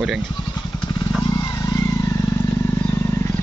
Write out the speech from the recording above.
Orange.